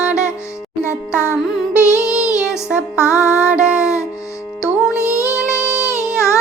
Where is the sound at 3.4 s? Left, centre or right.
Centre.